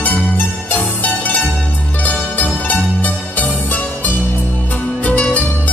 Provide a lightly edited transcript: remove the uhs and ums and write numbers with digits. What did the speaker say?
(no speech)